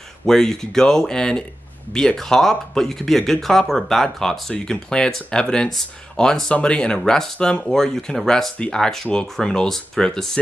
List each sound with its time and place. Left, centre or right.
0.3 s speech: centre
7.6 s speech: centre